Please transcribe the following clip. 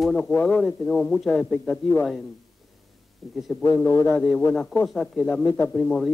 Buenos jugadores, tenemos muchas expectativas en que se pueden lograr buenas cosas, que la meta primordial.